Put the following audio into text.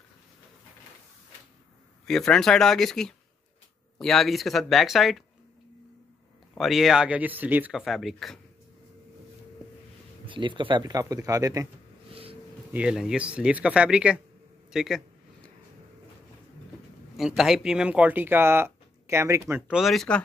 ये front side आ गई इसकी, ये आ गई इसके साथ बैक साइड, और ये आ गया जी स्लीव्स का फैब्रिक। स्लीव्स का फैब्रिक आपको दिखा देते हैं, ये लें, ये स्लीव्स का फैब्रिक है, ठीक है। इंतहाई प्रीमियम क्वालिटी का कैमरिक में ट्राउज़र इसका।